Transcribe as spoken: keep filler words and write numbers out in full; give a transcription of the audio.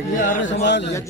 ये आर्य समाज।